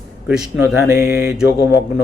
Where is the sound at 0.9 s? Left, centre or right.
Left.